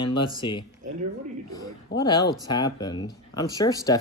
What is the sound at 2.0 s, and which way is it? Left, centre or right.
Speech, centre.